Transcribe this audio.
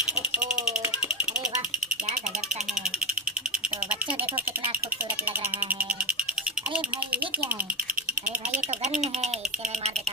ओहो, अरे वाह, क्या गजब का है। तो बच्चों देखो कितना खूबसूरत लग रहा है। अरे भाई ये क्या है? अरे भाई ये तो गन है, इससे मैं मार देता।